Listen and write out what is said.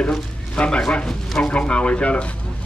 300块，通通拿回家了。